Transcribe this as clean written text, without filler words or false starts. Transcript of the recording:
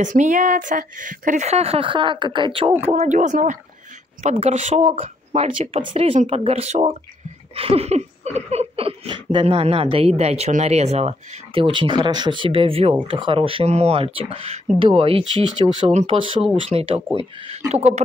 Смеяться. Говорит, ха-ха-ха, какая челка у Надежного. Под горшок. Мальчик подстрижен под горшок. Да на, доедай, что нарезала. Ты очень хорошо себя вел, ты хороший мальчик. Да, и чистился он послушный такой. Только.